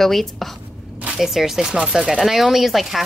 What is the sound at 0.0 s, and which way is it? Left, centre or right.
Speech, centre.